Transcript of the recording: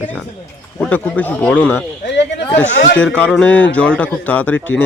জাল। পুকুরটা খুব বেশি বড় না, এটা শীতের কারণে জলটা খুব তাড়াতাড়ি টেনে।